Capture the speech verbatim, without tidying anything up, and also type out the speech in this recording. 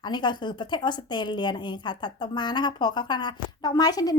อันนี้ก็คือประเทศออสเตรเลียนั่นเองค่ะ ถัดต่อมานะคะ พอคร่าวๆนะคะดอกไม้ชนิด